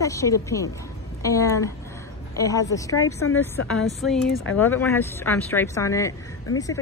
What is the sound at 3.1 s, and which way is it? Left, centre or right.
Speech, left.